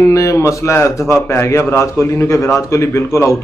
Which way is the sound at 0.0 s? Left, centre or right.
Left.